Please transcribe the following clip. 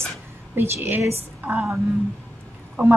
Which is, kung